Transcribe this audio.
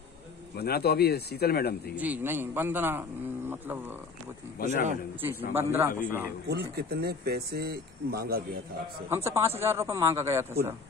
वंदना तो अभी शीतल मैडम थी। जी नहीं, वंदना मतलब वो थी। वंदना मैडम। जी, वंदना। कुल कितने पैसे मांगा गया था आपसे? हमसे 5,000 रुपये मांगा गया था सर।